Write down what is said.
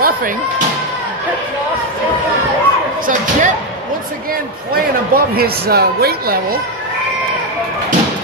Roughing. So Jet, once again, playing above his weight level.